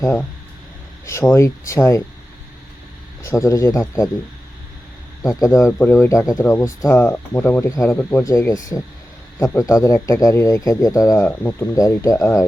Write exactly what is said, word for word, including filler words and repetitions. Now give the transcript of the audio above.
স্ব ইচ্ছায় সজোরে যে ধাক্কা দিই। ধাক্কা দেওয়ার পরে ওই ডাকাতের অবস্থা মোটামুটি খারাপের পর্যায়ে গেছে। তারপরে তাদের একটা গাড়ি রেখে দিয়ে তারা নতুন গাড়িটা আর।